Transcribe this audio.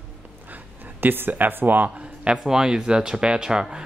This F1 is a Chabatra.